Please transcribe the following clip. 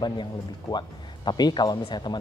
Yang lebih kuat. Tapi kalau misalnya teman